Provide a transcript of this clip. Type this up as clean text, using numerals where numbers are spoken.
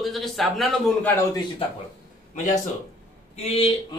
की साबणानं धुवून काढावं ते सीताफळ. म्हणजे असं की.